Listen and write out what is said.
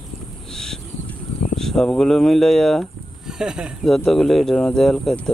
সবগুলো মিলাইয়া যতগুলো এটার মধ্যে এলকাইতে।